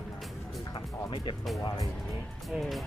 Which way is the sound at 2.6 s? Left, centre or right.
Centre.